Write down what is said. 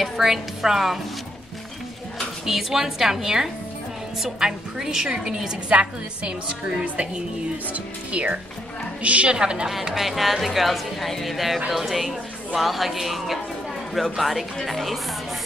Different from these ones down here. So I'm pretty sure you're going to use exactly the same screws that you used here. You should have enough. And right now the girls behind me, they're building wall-hugging robotic mice.